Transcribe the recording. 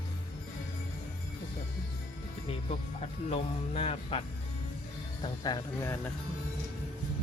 ก็จะมีพวกพัดลมหน้าปัด ต่างๆทำงานนะครับ